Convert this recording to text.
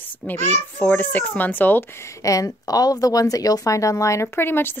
Maybe 4 to 6 months old, and all of the ones that you'll find online are pretty much the